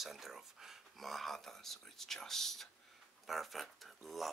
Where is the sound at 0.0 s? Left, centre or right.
Centre.